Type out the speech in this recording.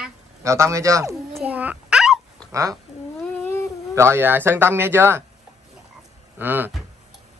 Rồi Tâm nghe chưa? Dạ. Đó. Rồi Sơn Tâm nghe chưa? Ừ.